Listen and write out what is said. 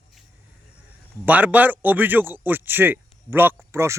বারবার অভিযোগ উঠছে ব্লক।